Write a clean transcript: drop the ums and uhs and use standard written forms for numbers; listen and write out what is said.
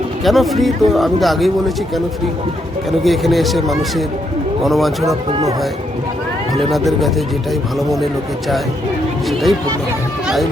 কেন ফ্রি? তো আমি তো আগেই বলেছি কেন ফ্রি, কেন কি এখানে এসে মানুষের মনোবাঞ্ছনা পূর্ণ হয়। ভোলেনাথের কাছে যেটাই ভালো মনে লোকে চায় সেটাই পূর্ণ হয়। তাই।